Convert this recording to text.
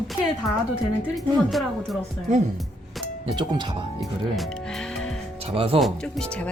좋게 닿아도 되는 트리트먼트라고 들었어요. 응. 이제 조금 잡아 이거를 잡아서 조금씩 잡아.